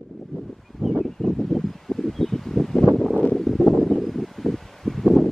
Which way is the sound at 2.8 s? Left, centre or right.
Centre.